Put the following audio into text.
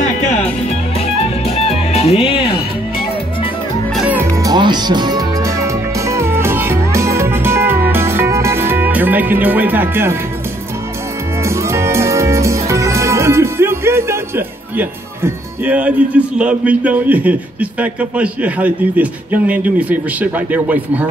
Back up. Yeah. Awesome. They're making their way back up. You feel good, don't you? Yeah. Yeah, you just love me, don't you? Just back up. I'll show you how to do this. Young man, do me a favor. Sit right there away from her.